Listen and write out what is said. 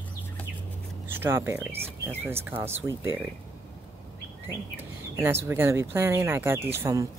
Strawberries. That's what it's called, sweetberry. Okay, and that's what we're going to be planting. I got these from